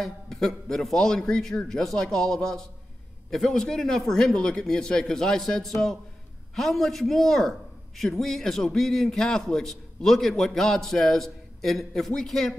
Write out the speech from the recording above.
but a fallen creature just like all of us, if it was good enough for him to look at me and say, because I said so, how much more should we as obedient Catholics look at what God says? And if we can't